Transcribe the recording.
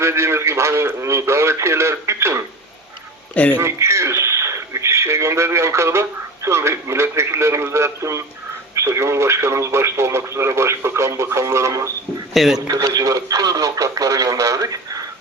Dediğiniz gibi hani davetiyeler bütün 1200 kişiye gönderdik Ankara'da. Tüm milletvekillerimize, tüm işte Cumhurbaşkanımız başta olmak üzere başbakan, bakanlarımız, politikacılar, tüm bürokratlara gönderdik.